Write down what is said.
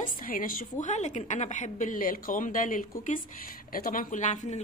بس هينشفوها، لكن أنا بحب القوام ده للكوكيز. طبعا كلنا عارفين ان.